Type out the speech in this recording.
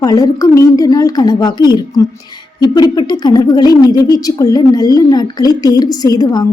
பலருக்கும் நீண்ட நாள் கனவாக இருக்கும். இப்படிப்பட்ட கனவுகளை நிறைவேற்றிக் கொள்ள நல்ல நாட்களை தேர்வு செய்து வாங்க.